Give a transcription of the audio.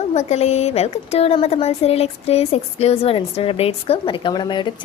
மக்களே, welcome to நம்ம Tamil serial express. Exclusive and instant அப்டேட்ஸ்க்கு மறக்காம நம்ம யூடியூப்.